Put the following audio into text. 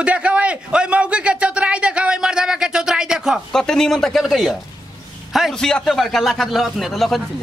देखो ओइ मौगी के चतुराई देखो, ओइ मर्दाबा के चतुराई देखो। कते नीमन त केलकै है। कुर्सी एते बड़का लाखा लहत नै त लखन।